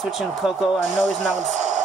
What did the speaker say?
Switching Koko. I know he's not gonna.